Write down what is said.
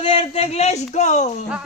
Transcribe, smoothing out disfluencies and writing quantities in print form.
Teglesco.